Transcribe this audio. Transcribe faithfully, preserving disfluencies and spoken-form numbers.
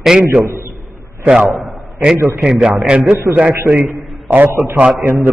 Angels fell. Angels came down. And this was actually also taught in the